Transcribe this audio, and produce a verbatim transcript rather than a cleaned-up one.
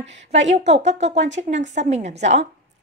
và yêu cầu các cơ quan chức năng xác minh làm rõ.